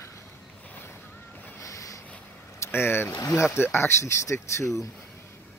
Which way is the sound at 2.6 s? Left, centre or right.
Left.